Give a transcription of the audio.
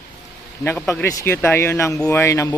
Nakapag-rescue tayo ng buhay ng